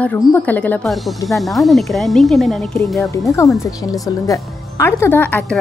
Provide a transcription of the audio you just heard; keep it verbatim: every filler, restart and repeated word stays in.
ரொம்ப கலகலப்பா இருக்கும் அப்படின்னு தான் நான் நினைக்கிறேன். நீங்க என்ன நினைக்கிறீங்க அப்படின்னு காமெண்ட் செக்ஷன்ல சொல்லுங்க. அடுத்ததா ஆக்டர்.